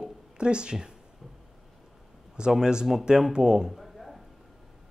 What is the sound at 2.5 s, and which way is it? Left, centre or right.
Speech, centre.